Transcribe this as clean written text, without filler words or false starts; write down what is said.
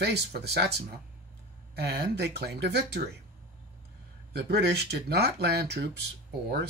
Face for the Satsuma, and they claimed a victory. The British did not land troops or